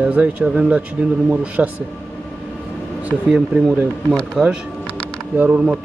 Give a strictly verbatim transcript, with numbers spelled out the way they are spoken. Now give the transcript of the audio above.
Aici avem la cilindrul numărul șase să fie în primul marcaj, iar următorul.